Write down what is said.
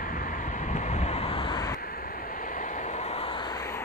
(no speech)